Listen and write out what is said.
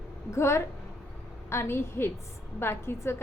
घर आणि हेच, बाकीचं.